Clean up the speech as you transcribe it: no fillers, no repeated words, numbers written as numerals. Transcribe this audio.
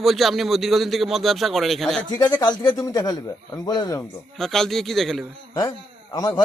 বলছি আপনি দীর্ঘদিন থেকে মদ ব্যবসা করেন এখানে। আচ্ছা ঠিক আছে, কাল থেকে তুমি দেখা নেবে, আমি বলে দিলাম তো। হ্যাঁ, কাল দিয়ে কি দেখে নেবে? হ্যাঁ, আমার ঘর।